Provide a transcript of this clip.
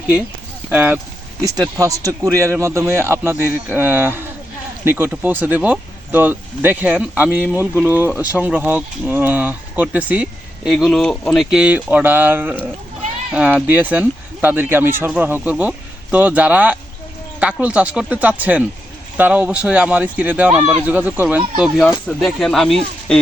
Stayed fast কুরিয়ারের মাধ্যমে আপনাদের নিকট পৌঁছে দেব। তো দেখেন, আমি মূলগুলো সংগ্রহ করতেছি। এগুলো অনেকেই অর্ডার দিয়েছেন, তাদেরকে আমি সরবরাহ করব। তো যারা কাঁকরোল চাষ করতে চাচ্ছেন তারা অবশ্যই আমার স্ক্রিনে দেওয়া নাম্বারে যোগাযোগ করবেন। তো ভিউয়ার্স দেখেন, আমি এই